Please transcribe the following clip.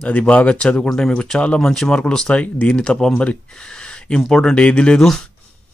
అది బాగా చదువుకుంటే మీకు చాలా మంచి మార్కులు వస్తాయి. దీన్ని తప్ప మరి ఇంపార్టెంట్ ఏది లేదు.